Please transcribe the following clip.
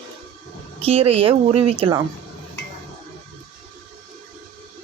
கீரையை உருவிக்கலாம்.